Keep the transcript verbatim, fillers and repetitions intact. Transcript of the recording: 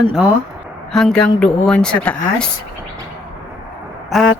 Oh, hanggang doon sa taas. At